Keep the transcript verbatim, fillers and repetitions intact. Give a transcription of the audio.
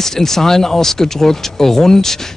In Zahlen ausgedrückt rund